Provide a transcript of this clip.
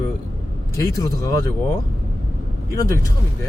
게이트로 들어가가지고 이런 적이 처음인데.